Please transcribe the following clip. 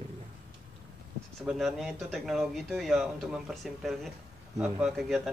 Sebenarnya itu teknologi itu ya untuk mempersimpel apa kegiatan.